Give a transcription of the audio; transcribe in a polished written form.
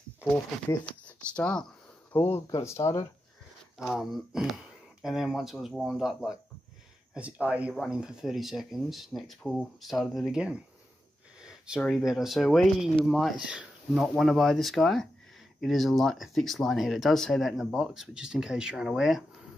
Fourth or fifth start, pull, got it started. And then once it was warmed up, like, as i.e. running for 30 seconds, next pull, started it again. It's already better. So where you might not want to buy this guy, it is a fixed line head. It does say that in the box, but just in case you're unaware.